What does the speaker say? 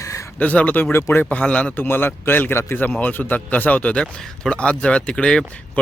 जसं आपला तो व्हिडिओ पुढे पाहाल ना, तर तुम्हाला कळेल की रात्रीचा माहोलसुद्धा कसा होतो ते. थोडं आत जाऊयात तिकडे.